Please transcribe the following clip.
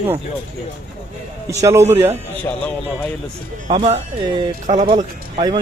Mu? Yok yok. İnşallah olur ya. İnşallah olur, hayırlısı. Ama kalabalık hayvan.